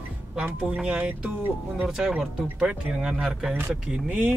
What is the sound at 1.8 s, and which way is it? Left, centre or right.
A man's voice, centre.